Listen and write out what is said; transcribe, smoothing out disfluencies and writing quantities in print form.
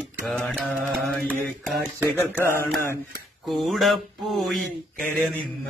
കാണായ കാഴ്ചകൾ കാണാൻ കൂടെ പോയി കര നിന്നു.